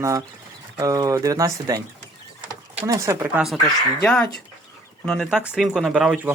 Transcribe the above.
На 19 день. Вони все прекрасно теж їдять, але не так стрімко набирають вагу.